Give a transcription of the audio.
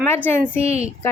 Emergency.